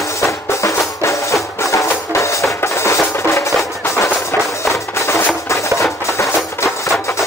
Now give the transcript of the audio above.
(no speech)